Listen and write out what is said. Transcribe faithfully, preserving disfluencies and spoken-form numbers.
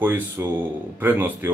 Koji su prednosti?